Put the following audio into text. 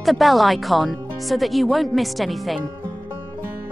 The bell icon, so that you won't miss anything.